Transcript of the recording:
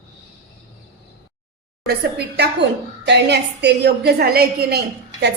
थोडंसं पीठ टाकून तळण्यास तेल योग्य झालंय की नाही त्याचा.